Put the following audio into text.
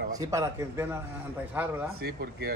Sí, para que vean a enraizar, ¿verdad? Sí, porque